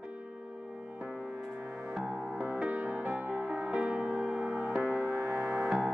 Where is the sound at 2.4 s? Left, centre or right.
Right.